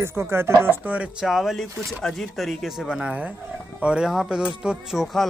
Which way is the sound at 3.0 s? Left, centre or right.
Right.